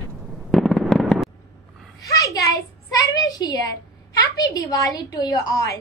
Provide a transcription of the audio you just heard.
Hi guys, Sarvesh here. Happy Diwali to you all.